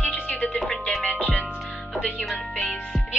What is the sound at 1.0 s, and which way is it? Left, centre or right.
Music, left.